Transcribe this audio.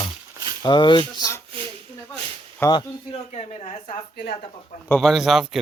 साफ केलं इथून, हे बघ. इथून फिरव कॅमेरा. साफ केलं आता पप्पांनी. पप्पाने साफ केलं.